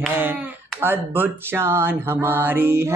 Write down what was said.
है, अद्भुत शान हमारी।